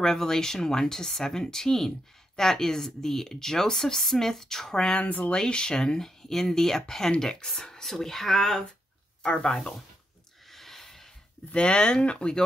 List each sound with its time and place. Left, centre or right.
0.0 s speech: centre
4.9 s speech: left
5.3 s speech: centre
9.2 s speech: left
10.5 s a sound: centre
11.5 s speech: left